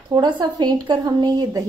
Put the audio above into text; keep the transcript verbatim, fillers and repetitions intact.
थोड़ा सा फेंट कर हमने ये दही।